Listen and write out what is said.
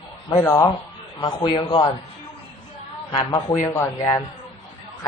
ไม่ร้อง มาคุยกันก่อน หันมาคุยกันก่อนแยน